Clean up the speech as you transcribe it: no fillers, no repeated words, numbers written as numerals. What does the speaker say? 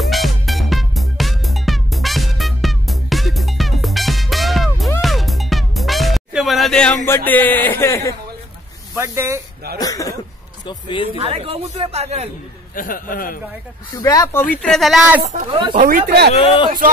ये बनाते हम बर्थडे। बर्थडे। तो फेस। अरे गोमूत्र पागल. शुभ्या पवित्र झालास, पवित्र.